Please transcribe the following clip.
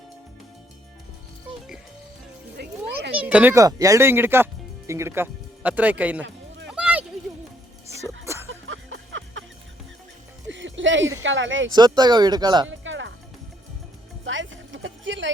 ತನಿಕ ಎರಡು ಹಿಂಗ್ ಹಿಡ್ಕ, ಹಿಂಗ್ ಹಿಡ್ಕ, ಹತ್ರ ಕೈನ. ಲೇ, ಹಿಡ್ಕಳ ಲೇ. ಸತ್ತಾಗ ಹಿಡ್ಕಳ. ಹಿಡ್ಕಳ. ಬದುಕಿಲ್ಲ.